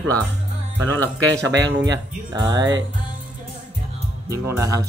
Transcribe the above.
Là phải nói là ken xà beng luôn nha. Đấy, những con này hàng.